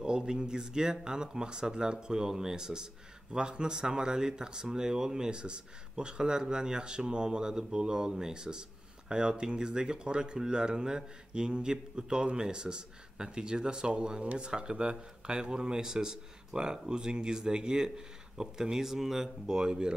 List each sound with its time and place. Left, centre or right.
0.0 s speech: centre
14.2 s speech: right
14.5 s speech: right